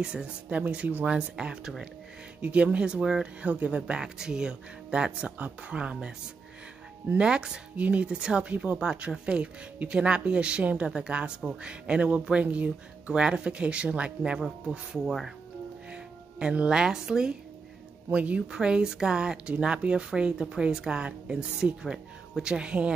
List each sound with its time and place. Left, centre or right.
0.0 s a woman's voice: centre
3.4 s speech: right
4.0 s speech: centre
7.2 s speech: centre
7.7 s speech: right
14.7 s a woman's voice: centre
15.9 s speech: right
18.1 s a woman's voice: right